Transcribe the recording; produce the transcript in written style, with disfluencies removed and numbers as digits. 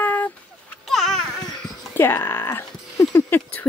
Yeah.